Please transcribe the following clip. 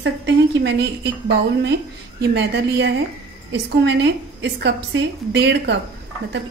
सकते हैं कि मैंने एक बाउल में ये मैदा लिया है। इसको मैंने इस कप से 1.5 कप, मतलब